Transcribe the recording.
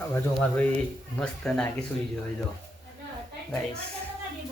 આ બાજુ અમાર ભાઈ મસ્ત નાગી સુઈ ગયો જો ગાઈસ.